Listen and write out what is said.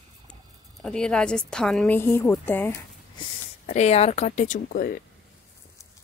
और ये राजस्थान में ही होते हैं। अरे यार कांटे चुभ गए।